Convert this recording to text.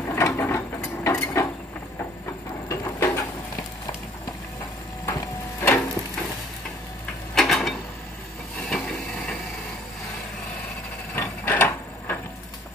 (no speech)